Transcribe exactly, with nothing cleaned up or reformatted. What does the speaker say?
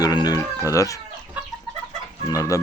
Göründüğü kadar. Bunlar da.